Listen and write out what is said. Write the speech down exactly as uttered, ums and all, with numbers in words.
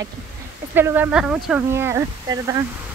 Aquí. Este lugar me da mucho miedo, perdón.